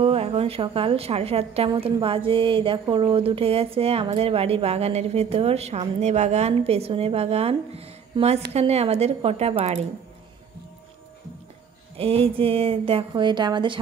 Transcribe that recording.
এখন সকাল 7:30 মতন বাজে। এই দেখো রোদ উঠে গেছে। আমাদের বাড়ি বাগানের ভেতর, সামনে বাগান, পেছনে বাগান, মাঝখানে আমাদের কটা বাড়ি। এই যে দেখো এটা আমাদের।